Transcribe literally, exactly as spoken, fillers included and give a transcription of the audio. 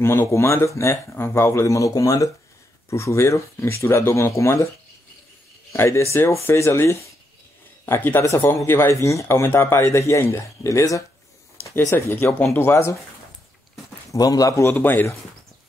Monocomando, né? Uma válvula de monocomando pro chuveiro, misturador monocomando. Aí desceu, fez ali. Aqui tá dessa forma porque vai vir aumentar a parede aqui ainda, beleza? E esse aqui, aqui é o ponto do vaso. Vamos lá pro outro banheiro.